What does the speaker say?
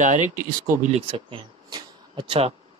Direct इसको भी लिख सकते हैं। अच्छा।